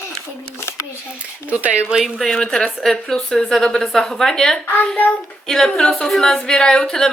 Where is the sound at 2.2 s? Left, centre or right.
Centre.